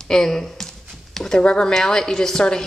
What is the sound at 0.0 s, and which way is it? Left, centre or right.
A woman's voice, centre.